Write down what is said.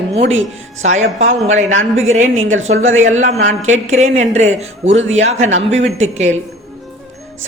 மூடி, சாயப்பா உங்களை நம்புகிறேன், நீங்கள் சொல்வதையெல்லாம் நான் கேட்கிறேன் என்று உறுதியாக நம்பிவிட்டு கேள்.